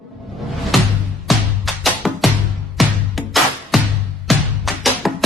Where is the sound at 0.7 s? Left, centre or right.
Centre.